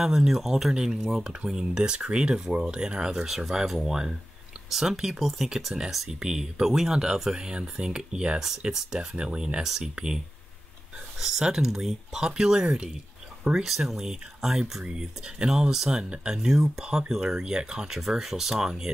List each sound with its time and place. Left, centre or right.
0.0 s speech: centre
11.1 s speech: centre